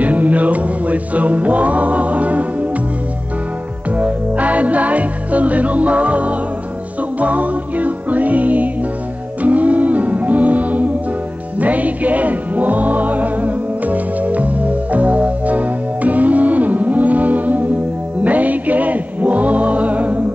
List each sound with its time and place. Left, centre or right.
0.0 s music: right
3.9 s music: right